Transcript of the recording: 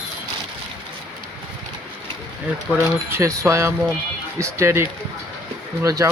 এরপরে হচ্ছে সয়ামো, স্ট্যাটিক, এগুলো যা।